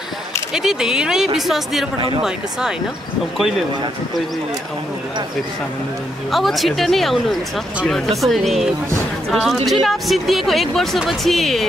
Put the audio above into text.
यति धेरै विश्वास दिएर पठाउनु भएको छ होइन। अब कहिले उहाँ चाहिँ कहिले आउनु होला फेरि सामान्य जनजीवनमा? अब छिट्टो नै आउनुहुन्छ। अब जसरी चुनाव सिद्धिएको एक वर्षपछि।